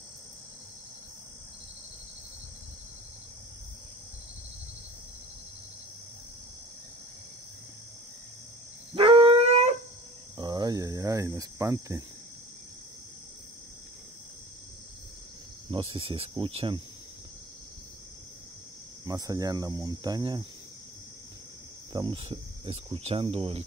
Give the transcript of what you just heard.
Ay, ay, ay, no espanten. No sé si escuchan. Más allá en la montaña estamos escuchando el